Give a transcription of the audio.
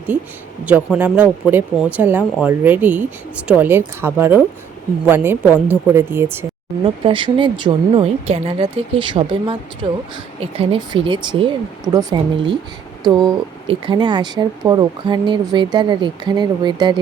যখন আমরা উপরে পৌঁছালাম, অলরেডি স্টলের খাবারও মানে বন্ধ করে দিয়েছে। অন্নপ্রাশনের জন্যই কানাডা থেকে সবেমাত্র এখানে ফিরেছে পুরো ফ্যামিলি। তো এখানে আসার পর ওখানের ওয়েদার আর এখানের ওয়েদারের।